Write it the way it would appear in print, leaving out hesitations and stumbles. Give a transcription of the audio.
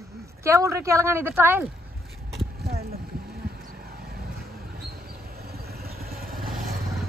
क्या बोल रहे हो, क्या लगानी इधर टाइल?